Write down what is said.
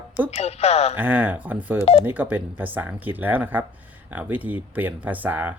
ปุ๊บ Confirm. Confirm นี่ก็เป็นภาษาอังกฤษแล้วนะครับวิธีเปลี่ยนภาษา